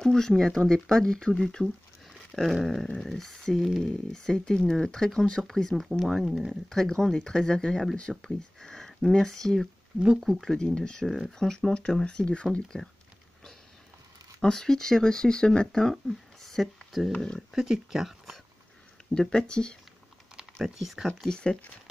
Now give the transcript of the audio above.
Je m'y attendais pas du tout, du tout. Ça a été une très grande surprise pour moi, une très grande et très agréable surprise. Merci beaucoup Claudine, franchement je te remercie du fond du cœur. Ensuite, j'ai reçu ce matin cette petite carte de Patty, Patty Scrap 17.